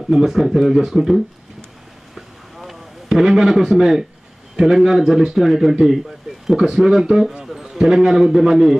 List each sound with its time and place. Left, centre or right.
0.1 s speech: centre
2.1 s a sound: centre
4.6 s a man's voice: centre